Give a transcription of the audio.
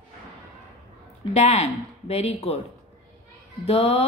Dam. Very good. The.